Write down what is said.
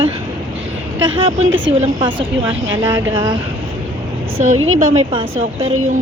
Kahapon kasi walang pasok yung aking alaga. So, yung iba may pasok, pero yung